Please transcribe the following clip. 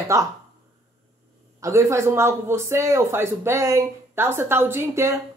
Ó. Alguém faz o mal com você ou faz o bem, tá? Você tá o dia inteiro.